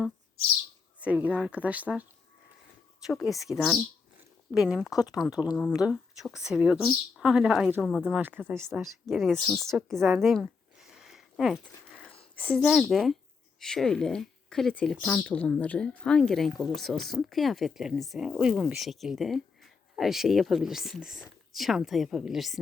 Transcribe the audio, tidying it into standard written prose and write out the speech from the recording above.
Sevgili arkadaşlar, çok eskiden benim kot pantolonumdu. Çok seviyordum. Hala ayrılmadım arkadaşlar. Görüyorsunuz, çok güzel değil mi? Evet. Sizler de şöyle kaliteli pantolonları hangi renk olursa olsun kıyafetlerinize uygun bir şekilde her şeyi yapabilirsiniz. Çanta yapabilirsiniz.